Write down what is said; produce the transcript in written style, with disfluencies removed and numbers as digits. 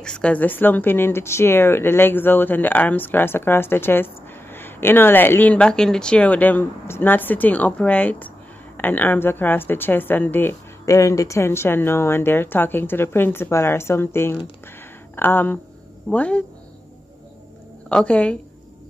Because they're slumping in the chair with the legs out and the arms crossed across the chest. You know, like lean back in the chair with them not sitting upright and arms across the chest, and they're in detention now and they're talking to the principal or something. What? Okay.